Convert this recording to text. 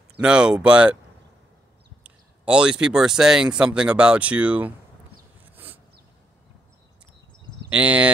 No, but all these people are saying something about you, and